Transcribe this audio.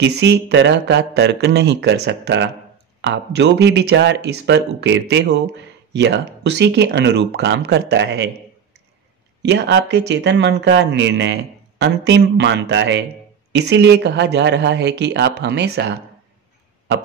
किसी तरह का तर्क नहीं कर सकता। आप जो भी विचार इस पर उकेरते हो यह उसी के अनुरूप काम करता है। यह आपके चेतन मन का निर्णय अंतिम मानता है। इसीलिए कहा जा रहा है कि आप हमेशा।